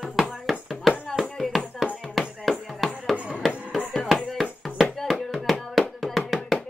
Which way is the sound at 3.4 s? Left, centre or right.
Centre.